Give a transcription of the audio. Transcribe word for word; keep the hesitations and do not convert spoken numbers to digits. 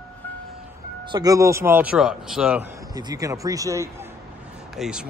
It's a good little small truck. So if you can appreciate a small